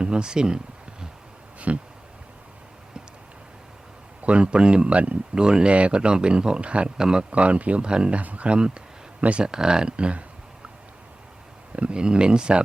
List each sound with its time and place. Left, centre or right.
0.0 s a sound: right
1.5 s a sound: right
4.2 s speech: right
5.3 s speech: right
6.9 s speech: centre
8.1 s speech: right
8.5 s speech: right
11.8 s speech: right